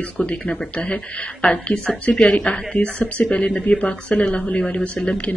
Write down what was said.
इसको देखना पड़ता है। आज की सबसे प्यारी अहादीस सबसे पहले नबी पाक सल्लल्लाहु अलैहि वसल्लम के।